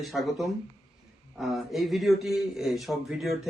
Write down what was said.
স্বাগতম। এই ভিডিওটি সব ভিডিওর।